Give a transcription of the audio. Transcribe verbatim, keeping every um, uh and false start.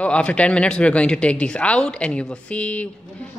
So after ten minutes, we're going to take these out and you will see.